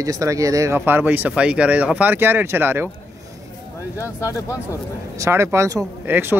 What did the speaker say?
जिस तरह की ये देख गफार भाई सफाई कर रहे हैं। गफार क्या रेट चला रहे हो? भाईजान 550 रुपये। 550, 100।